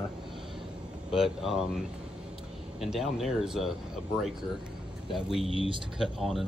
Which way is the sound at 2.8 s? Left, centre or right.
Centre.